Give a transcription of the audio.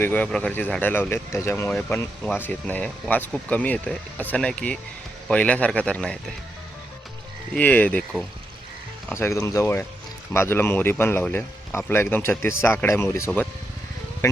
वेगवेगळ्या प्रकारची झाडं लावलेत, त्याच्यामुळे पण वास येत नाही आहे. वास खूप कमी येतो आहे, असं नाही की पहिल्यासारखा तर नाही येत आहे. ये देखो, असं एकदम जवळ आहे. बाजूला मोहरी पण लावले. आपला एकदम 36चा आकडा आहे मोहरीसोबत. पण.